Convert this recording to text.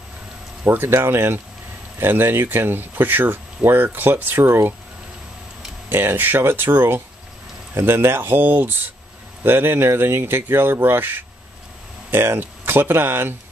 Work it down in, and then you can put your wire clip through and shove it through, and then that holds that in there. Then you can take your other brush and clip it on.